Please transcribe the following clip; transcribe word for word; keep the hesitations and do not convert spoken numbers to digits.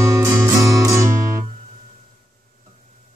(no speech)